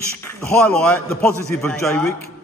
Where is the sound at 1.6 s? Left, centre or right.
Centre.